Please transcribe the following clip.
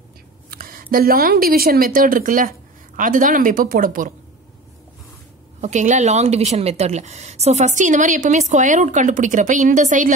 இந்த long division method இருக்குல்ல, அதுதான் நம்ம இப்போ போட போகிறோம். ஓகேங்களா? லாங் டிவிஷன் மெத்தடில். ஸோ ஃபர்ஸ்ட் இந்த மாதிரி எப்பவுமே ஸ்கொயர் ரூட் கண்டுபிடிக்கிறப்ப இந்த சைடில்.